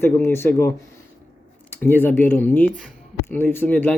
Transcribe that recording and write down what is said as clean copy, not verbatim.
Tego mniejszego nie zabiorą nic. No i w sumie dla